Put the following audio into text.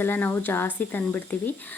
ನಾವು ಜಾಸ್ತಿ ತಂದುಬಿಡ್ತೀವಿ.